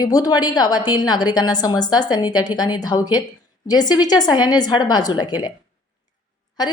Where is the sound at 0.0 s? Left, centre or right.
Centre.